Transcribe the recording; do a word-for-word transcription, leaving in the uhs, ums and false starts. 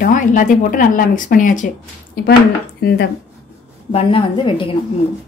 எல்லாத்தையும் போட்டு நல்லா மிக்ஸ் பண்ணியாச்சு. இப்போ இந்த பண்ணை வந்து வெட்டிக்கணும்.